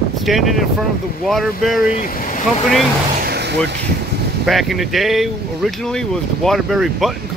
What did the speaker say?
Standing in front of the Waterbury Company, which back in the day originally was the Waterbury Button.